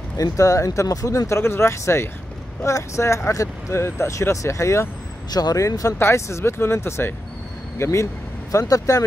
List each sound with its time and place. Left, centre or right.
0.2 s speech: left
5.3 s speech: left
5.6 s speech: left
5.9 s speech: left